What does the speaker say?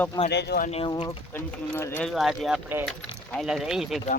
બ્લોકમાં રહેજો અને હું કન્ટિન્યુ રહેજો. આજે આપણે હાયલા જઈએ છીએ ગામ.